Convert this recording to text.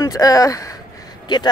Und geht da.